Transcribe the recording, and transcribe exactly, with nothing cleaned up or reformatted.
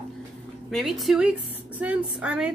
Maybe two weeks since I made